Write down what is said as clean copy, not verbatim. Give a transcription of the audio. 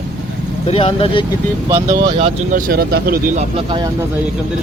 तरी अंदाजे किती बांधव या जुन्नर शहरात दाखल होतील, आपला काय अंदाज आहे एकंदरीत?